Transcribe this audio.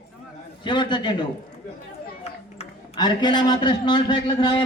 शेवटचा चेंडू. आरकेला मात्र नॉन स्ट्राईकलाच राहावं.